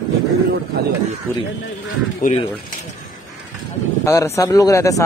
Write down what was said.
ये पूरी रोड खाली वाली है, पूरी पूरी रोड। अगर सब लोग रहते।